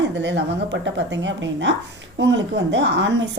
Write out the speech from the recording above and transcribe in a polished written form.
இதில் லவங்கப்பட்டை பார்த்தீங்க அப்படின்னா உங்களுக்கு வந்து ஆண்மை